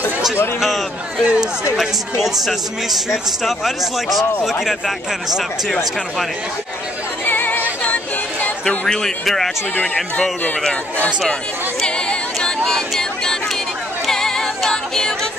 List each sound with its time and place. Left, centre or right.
0.6 s a man's voice: centre
1.2 s speech: centre
2.2 s a man's voice: centre
7.2 s a capella: left
8.6 s speech: centre
12.4 s a sound: centre
14.0 s music: centre